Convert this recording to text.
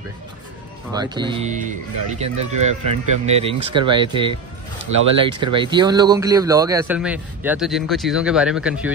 बाकी गाड़ी के अंदर जो है फ्रंट पे हमने रिंग्स करवाए थे, लावा लाइट्स करवाई थी। ये उन लोगों के लिए व्लॉग है असल में, या तो जिनको चीज़ों के बारे में कंफ्यूजन।